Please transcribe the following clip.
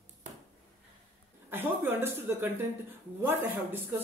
I hope you understood the content what I have discussed.